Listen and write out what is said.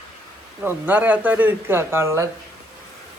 ഒന്നും അറിയാത്തവര് നിൽക്കുക കള്ളൻ.